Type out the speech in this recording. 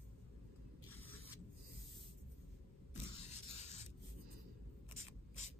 (no speech)